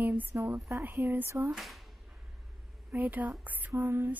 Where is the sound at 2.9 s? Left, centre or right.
Right.